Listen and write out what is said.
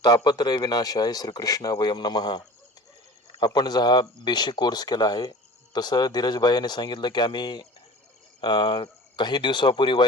तापत्रय विनाशाय श्रीकृष्ण वयम नमः. आपण जो हा बेसिक कोर्स केला आहे, तसं धीरजभाई यांनी सांगितलं की आम्ही काही दिवसापूर्वी.